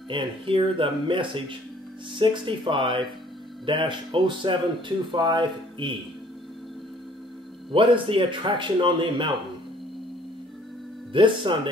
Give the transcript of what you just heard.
And hear the message 65-0725E. What is the attraction on the mountain? This Sunday.